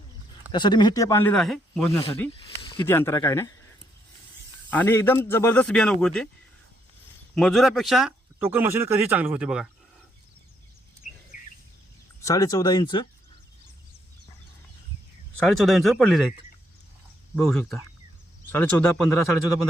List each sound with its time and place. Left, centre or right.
0.5 s speech: centre
2.6 s speech: centre
4.7 s speech: centre
7.3 s speech: centre
11.3 s bird: left
12.2 s speech: centre
15.4 s speech: centre
17.3 s speech: centre